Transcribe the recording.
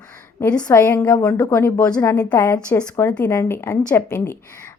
మీరు స్వయంగా వండుకొని భోజనాన్ని తయారు చేసుకొని తినండి అని చెప్పింది.